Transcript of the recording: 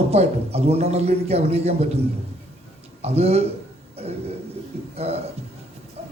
ഉറപ്പായിട്ടും അതുകൊണ്ടാണല്ലോ എനിക്ക് അഭിനയിക്കാൻ പറ്റുന്നത്. അത്.